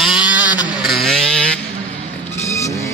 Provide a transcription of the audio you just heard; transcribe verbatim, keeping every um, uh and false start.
(no speech)